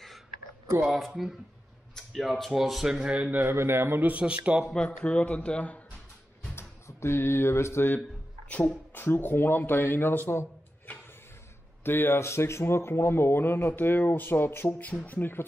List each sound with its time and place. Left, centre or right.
0.9 s speech: centre
2.5 s speech: centre
3.1 s a man's voice: right
3.5 s speech: right
4.0 s speech: right
4.6 s a man's voice: centre
6.5 s speech: left
8.9 s a man's voice: left
11.8 s a man's voice: left